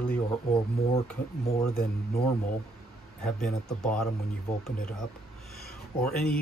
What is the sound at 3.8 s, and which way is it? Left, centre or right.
Speech, centre.